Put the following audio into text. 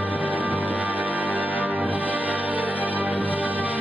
(no speech)